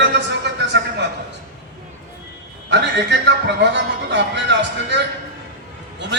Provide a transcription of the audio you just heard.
नगरसेवक त्यासाठी महत्वाचे आणि एकेका प्रभागामधून आपल्याला असलेले.